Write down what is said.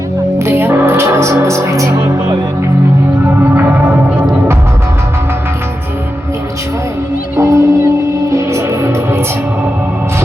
Де я почуваюся в безпеці. Іноді я відчуваю, за мною дивляться.